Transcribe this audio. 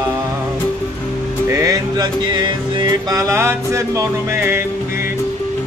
E ntra chiesi, palazzi e monumenti,